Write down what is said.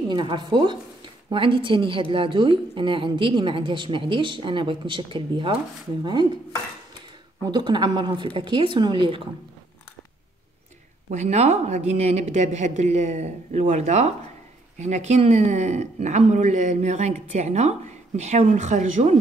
اللي نعرفوه. وعندي تاني هاد la douille، أنا عندي اللي ما عندهاش معليش، أنا بغيت نشكل بها ميرانغ. ودوك نعمرهم في الأكياس ونولي لكم. وهنا غادي نبدا بهاد الورده. هنا كي نعمروا الميرانغ تاعنا نحاولوا نخرجوا.